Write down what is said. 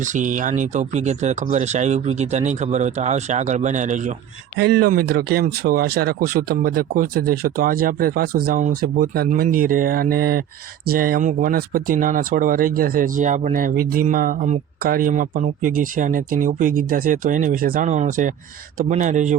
આની તો ઉપયોગિતા ખબર હશે, આવી ઉપયોગિતા નહીં ખબર હોય તો આવશે, આગળ બનાવી રહેજો. હેલો મિત્રો, કેમ છો? આશા રાખું છું તમે બધા ખુશ જ હશો. તો આજે આપણે પાછું જવાનું છે ભૂતનાથ મંદિરે અને જે અમુક વનસ્પતિ નાના છોડવા રહી ગયા છે, જે આપણે વિધિમાં અમુક કાર્યમાં પણ ઉપયોગી છે અને તેની ઉપયોગિતા છે, તો એને વિશે જાણવાનું છે, તો બનાવી રહેજો.